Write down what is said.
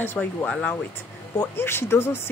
That's why you allow it. But if she doesn't see